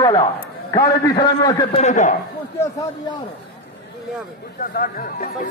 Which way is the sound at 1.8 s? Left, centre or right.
Left.